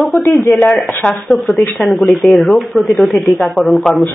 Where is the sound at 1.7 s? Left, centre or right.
Centre.